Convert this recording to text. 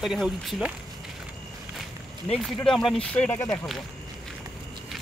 তাড়াতাড়ি হওয়া উচিত ছিল। নেক্সট ভিডিওতে আমরা নিশ্চয়ই এটাকে দেখাবো।